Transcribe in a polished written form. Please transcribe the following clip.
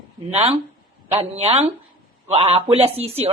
ng kanyang kulasisi.